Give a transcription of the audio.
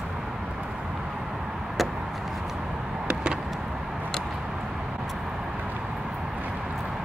(no speech)